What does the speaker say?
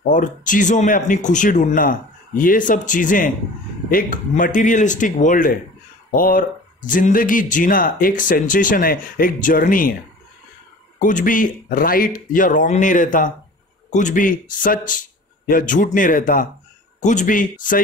और चीज़ों में अपनी खुशी ढूंढना, ये सब चीज़ें एक मटीरियलिस्टिक वर्ल्ड है। और ज़िंदगी जीना एक सेंसेशन है, एक जर्नी है। कुछ भी राइट या रॉन्ग नहीं रहता, कुछ भी सच या झूठ नहीं रहता, कुछ भी सही।